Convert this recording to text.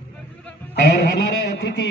और हमारे अतिथि।